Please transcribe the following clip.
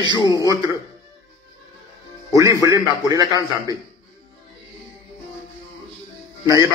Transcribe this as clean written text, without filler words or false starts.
Jour ou autre, Olive Lembe akolelaka Nzambe. Nayeba.